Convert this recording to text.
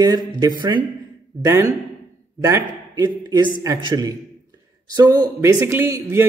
Different than that it is actually. So basically we are